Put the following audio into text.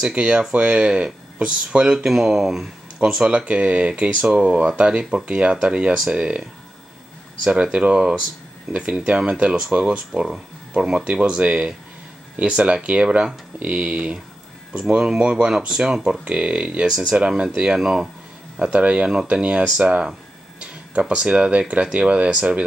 Así que ya fue, pues fue el último consola que hizo Atari, porque ya Atari ya se retiró definitivamente de los juegos por motivos de irse a la quiebra. Y pues muy, muy buena opción, porque ya sinceramente ya no, Atari ya no tenía esa capacidad de creativa de hacer.